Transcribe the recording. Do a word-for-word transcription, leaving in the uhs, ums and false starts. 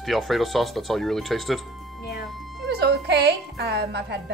The Alfredo sauce, that's all you really tasted? Yeah. It was okay. Um, I've had